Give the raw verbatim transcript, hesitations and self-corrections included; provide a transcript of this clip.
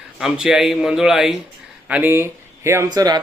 आमची आई मंजुळा आई आणि हे आमचं राहत.